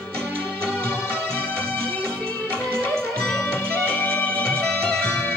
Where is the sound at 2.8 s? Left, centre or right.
Centre.